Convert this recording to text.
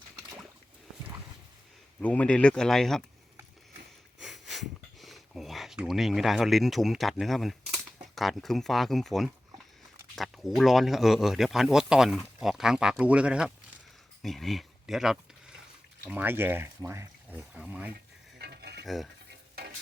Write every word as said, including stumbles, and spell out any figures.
รูไม่ได้ลึกอะไรครับ โอ้ยอยู่นิ่งไม่ได้ก็ลิ้นชุมจัดนะครับมัน อากาศครึ้มฟ้าครึ้มฝน กัดหูร้อนเลยครับเออเออเดี๋ยวพานโอ๊ตตอนออกทางปากรูเลยก็ได้ครับ นี่นี่เดี๋ยวเรา เอาไม้แย่ไม้เออหาไม้ เออ